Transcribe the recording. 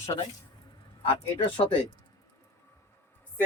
নাই। আর এটার সাথে।